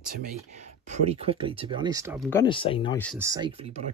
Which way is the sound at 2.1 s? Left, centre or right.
Centre.